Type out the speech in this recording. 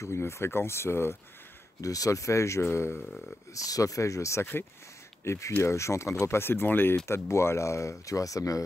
Sur une fréquence de solfège sacré. Et puis je suis en train de repasser devant les tas de bois là, tu vois, ça me.